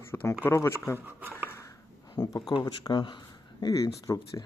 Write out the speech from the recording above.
Що там коробочка, упаковочка і інструкція.